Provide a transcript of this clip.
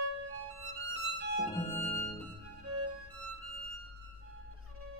(no speech)